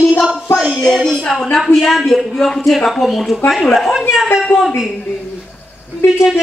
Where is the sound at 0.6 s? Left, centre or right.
Centre.